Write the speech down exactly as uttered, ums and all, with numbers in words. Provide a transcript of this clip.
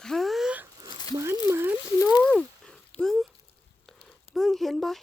ค่ะหมานหมานพี่น้อง เบิ้ง เบิ้งเห็นบ่